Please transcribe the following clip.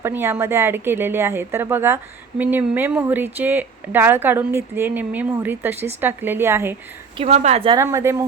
आपण यामध्ये ॲड केलेली आहे. तर बघा, मी निम्मे मोहरीचे डाळ काढून घेतली आहे, निम्मी मोहरी तशीच टाकलेली आहे. किंवा बाजारामध्ये.